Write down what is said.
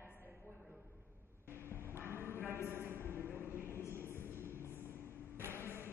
Del pueblo. 많은 문화미술 작품들도 이 회의실에서 진행했습니다.